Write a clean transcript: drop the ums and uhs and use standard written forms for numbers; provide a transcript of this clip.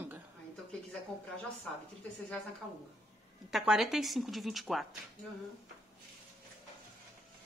Ah, então quem quiser comprar já sabe, R$ 36 na Kalunga. Tá 45 de 24. Uhum.